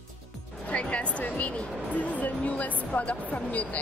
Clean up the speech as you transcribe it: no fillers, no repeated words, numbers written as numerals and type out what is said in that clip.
TriCaster Mini. This is the newest product from NewTek.